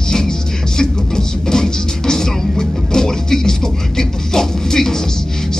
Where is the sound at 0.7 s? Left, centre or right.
Left.